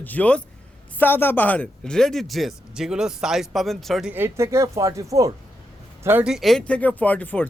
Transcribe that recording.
জোস সাদা বাহারের ready dress, যেগুলো সাইজ পাবেন 38 থেকে 44, 38 থেকে 44।